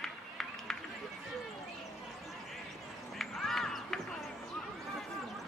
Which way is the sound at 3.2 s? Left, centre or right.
Centre.